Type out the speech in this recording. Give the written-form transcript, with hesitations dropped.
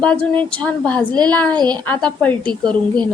बाजूने छान भाजलेला आहे. आता पलटी करून घेणार.